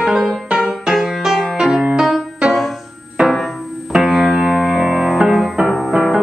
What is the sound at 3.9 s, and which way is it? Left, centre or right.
Music, centre.